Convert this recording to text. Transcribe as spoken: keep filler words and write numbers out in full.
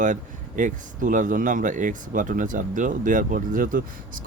X তোলার জন্য আমরা এক্স বাটনে চাপ দেবো। দেওয়ার পর যেহেতু।